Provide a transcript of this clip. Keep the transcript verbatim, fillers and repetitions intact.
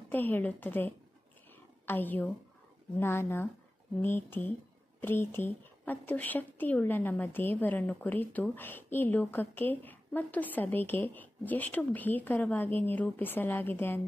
ಮತ್ತೆ ಹೇಳುತ್ತದೆ, ಅಯ್ಯೋ, ಜ್ಞಾನ, ನೀತಿ, ಪ್ರೀತಿ ಮತ್ತು ಶಕ್ತಿಯುಳ್ಳ ನಮ್ಮ ದೇವರನ್ನು ಕುರಿತು ಈ ಲೋಕಕ್ಕೆ ಮತ್ತು ಸಭೆಗೆ ಎಷ್ಟು ಭೀಕರವಾಗಿ ನಿರೂಪಿಸಲಾಗಿದೆ.